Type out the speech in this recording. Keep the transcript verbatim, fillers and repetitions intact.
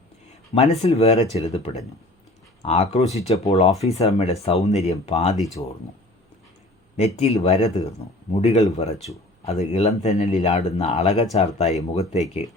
മനസ്സിൽ വേറെ ചിലത് പിടഞ്ഞു. ആക്രോശിച്ചപ്പോൾ ഓഫീസറമ്മയുടെ സൗന്ദര്യം പാതി ചോർന്നു. നെറ്റിയിൽ വര തീർന്നു. മുടികൾ വിറച്ചു. അത് ഇളം തെന്നലിലാടുന്ന അളകച്ചാർത്തായി മുഖത്തേക്ക്.